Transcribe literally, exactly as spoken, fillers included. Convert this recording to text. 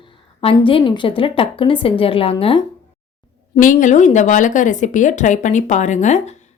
அஞ்சே நிமிஷத்தில் டக்குன்னு செஞ்சிடலாங்க. நீங்களும் இந்த வாழைக்காய் ரெசிப்பியை ட்ரை பண்ணி பாருங்கள்.